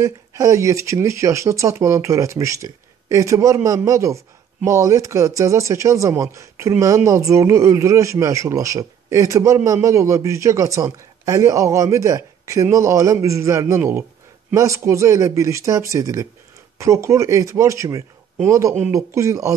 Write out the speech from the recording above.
Hələ yetkinlik yaşına çatmadan törətmişdi. Etibar Məmmədov Maloletkada cəza çəkən zaman türmənin nadzorunu öldürərək məşhurlaşıb. Etibar Məmmədovla birgə qaçan Əli Ağami də kriminal aləm üzvlərindən olub. Məhz qoca ilə birlikdə həbs edilib. Prokuror Etibar kimi ona da 19 il.